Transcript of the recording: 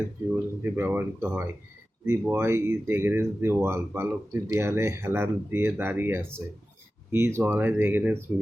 প্রিপোজিশনটি ব্যবহৃত হয়। The boy is against the wall. বালকটি দেয়ালে হেলান দিয়ে দাঁড়িয়ে আছে। He is always against.